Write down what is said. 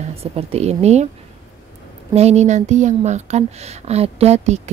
Seperti ini. Nah, ini nanti yang makan ada 3.